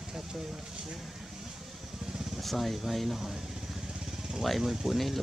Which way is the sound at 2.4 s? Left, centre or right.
Centre.